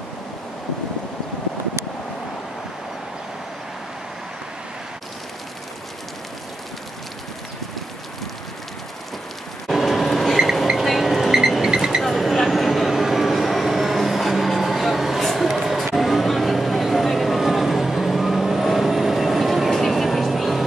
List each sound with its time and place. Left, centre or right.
9.7 s train: centre
10.3 s a sound: centre
10.8 s vehicle: centre
12.0 s vehicle: centre
15.1 s music: centre